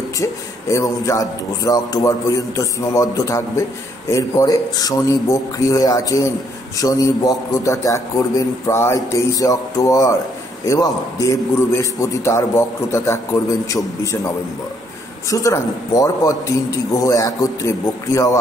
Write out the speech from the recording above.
হচ্ছে এবং যা 2রা অক্টোবর পর্যন্ত সীমাবদ্ধ থাকবে। এরপরে শনি বক্রী হয়ে আছেন, শনি বক্রতা ত্যাগ করবেন প্রায় 23শে অক্টোবর এবং দেবগুরু বৃহস্পতি তার বক্রতা ত্যাগ করবেন 24শে নভেম্বর। সুতরাং পরপর তিনটি গ্রহ একত্রে বক্রী হওয়া।